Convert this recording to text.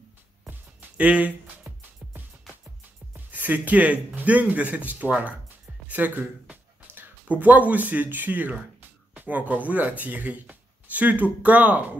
Et ce qui est dingue de cette histoire-là, c'est que pour pouvoir vous séduire là, ou encore vous attirer, surtout quand